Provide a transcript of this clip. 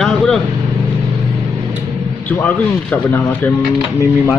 Aku dah. Cuma aku tak pernah makan mi.